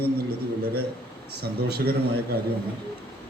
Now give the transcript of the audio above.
എന്നുള്ളത് വളരെ സന്തോഷകരമായ കാര്യമാണ്.